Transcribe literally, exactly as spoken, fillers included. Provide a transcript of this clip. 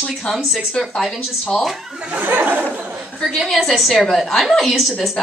Come six foot five inches tall? Forgive me as I stare, but I'm not used to this.